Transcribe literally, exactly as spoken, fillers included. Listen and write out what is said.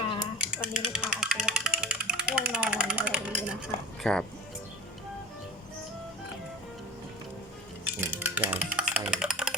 วันนี้ลูกค้าอาจจะยัง ง่วงนอนอะไรอย่างนี้นะคะ ครับ อืมยาใส่